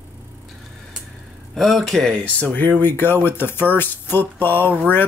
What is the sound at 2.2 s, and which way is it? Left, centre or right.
Speech, left.